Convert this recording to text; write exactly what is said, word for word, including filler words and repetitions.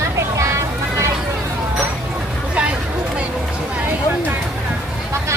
ไม่ใช่ทุกเมนูใช่ไหม